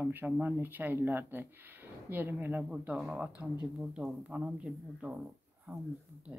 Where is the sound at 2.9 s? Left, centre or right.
Centre.